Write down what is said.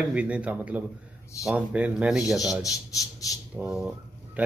भी नहीं था, मतलब काम पे मैं नहीं गया था आज। तो।